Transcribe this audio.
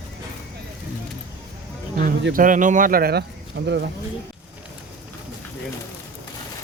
సరే, నువ్వు మాట్లాడారా అందరూ.